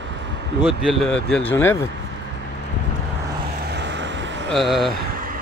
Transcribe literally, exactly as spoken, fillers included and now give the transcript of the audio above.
الواد ديال ديال جنيف. آه.